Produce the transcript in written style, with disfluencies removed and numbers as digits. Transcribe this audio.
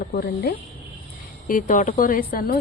కూర అండి. ఇది తోటకూర వేసాను.